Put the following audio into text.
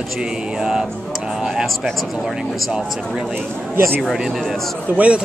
Aspects of the learning results and really zeroed into this. The way that the